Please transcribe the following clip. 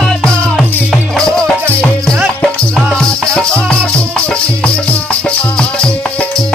आजादी हो गई। लाल बाबूजी।